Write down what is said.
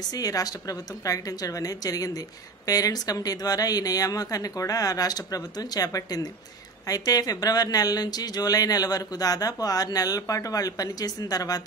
రాష్ట్ర ప్రభుత్వం ప్రకటించడం అనేది జరిగింది. పేరెంట్స్ కమిటీ ద్వారా ఈ నియామకాన్ని కూడా రాష్ట్ర ప్రభుత్వం చేపట్టింది. అయితే ఫిబ్రవరి నెల నుంచి జూలై నెల వరకు దాదాపు 6 నెలల పాటు వాళ్ళు పనిచేసిన తర్వాత.